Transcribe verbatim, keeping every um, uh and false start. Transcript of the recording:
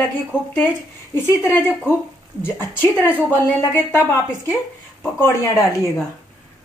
लगी खूब तेज। इसी तरह जब खूब अच्छी तरह से उबलने लगे तब आप इसके पकौड़ियाँ डालिएगा।